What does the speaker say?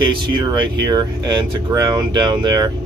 Case heater right here and to ground down there.